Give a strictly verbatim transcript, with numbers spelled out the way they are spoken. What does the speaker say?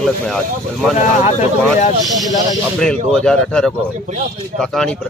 में आज सलमान खान को जो पाँच अप्रैल दो हज़ार अठारह को काकाणी।